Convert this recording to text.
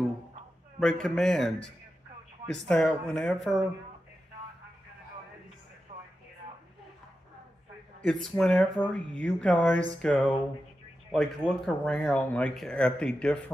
Recommend is that whenever you guys go, like, look around, like at the different